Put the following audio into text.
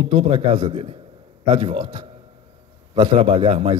Voltou para a casa dele. Está de volta. Para trabalhar mais.